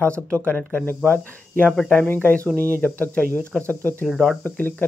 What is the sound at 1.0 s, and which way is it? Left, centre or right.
Speech, left.